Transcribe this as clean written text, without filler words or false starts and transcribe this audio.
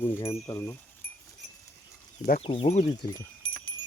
घ्या मित्रांनो. दाखवू, बघू देतील का?